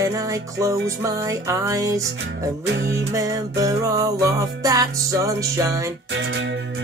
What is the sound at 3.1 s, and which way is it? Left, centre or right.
Music, centre.